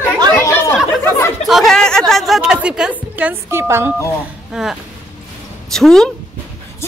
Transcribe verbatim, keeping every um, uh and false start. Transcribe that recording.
Okay, atan cha thasip kan kan skip ang. Chum.